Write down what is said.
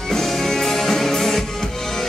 (no speech)